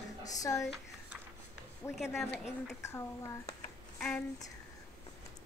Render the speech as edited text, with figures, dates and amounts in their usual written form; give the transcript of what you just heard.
So we're gonna have it in the cola and.